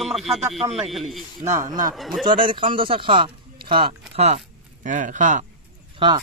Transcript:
তোমার খাতা কাম নাই খালি। না, না, মোর ছুয়াটার কাম দশা খা, খা, খা। হ্যাঁ, খা, খা।